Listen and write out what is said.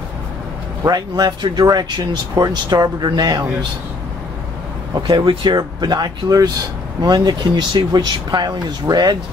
Right and left are directions, port and starboard are nouns. Yes. Okay, with your binoculars, Melinda, can you see which piling is red?